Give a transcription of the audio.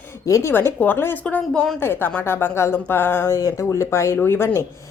ఏంటి ఇవన్నీ కూరలో వేసుకోవడానికి బాగుంటాయి. టమాటా, బంగాళదుంప, అంటే ఉల్లిపాయలు ఇవన్నీ.